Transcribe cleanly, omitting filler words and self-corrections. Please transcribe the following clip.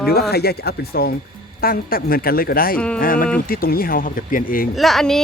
หรือว่าใครอยากจะเอาเป็นซองตั้งแต่เหมือนกันเลยก็ได้ มันอยู่ที่ตรงนี้เฮาจะเปลี่ยนเอง แล้วอันนี้